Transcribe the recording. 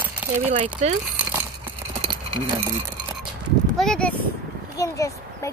Maybe like this. Look at that, dude. Look at this. You can just make.